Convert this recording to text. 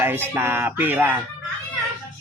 Guys, na pera.